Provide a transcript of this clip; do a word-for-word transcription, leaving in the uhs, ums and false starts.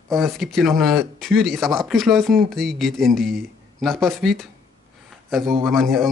Es gibt hier noch eine Tür, die ist aber abgeschlossen. Die geht in die Nachbarsuite. Also wenn man hier